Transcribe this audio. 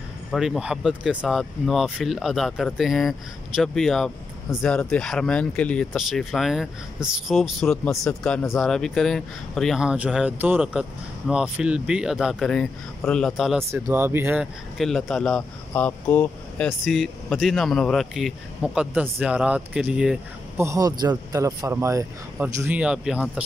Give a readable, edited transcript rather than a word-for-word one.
बड़ी मोहब्बत के साथ नवाफिल अदा करते हैं। जब भी आप ज़ियारत हरमैन के लिए तशरीफ़ लाएँ, इस खूबसूरत मस्जिद का नज़ारा भी करें और यहाँ जो है दो रकत नवाफिल भी अदा करें। और अल्लाह ताला से दुआ भी है कि अल्लाह ताला आपको ऐसी मदीना मुनव्वरा की मुक़द्दस ज़ियारात के लिए बहुत जल्द तलब फ़रमाए। और जो ही आप यहाँ।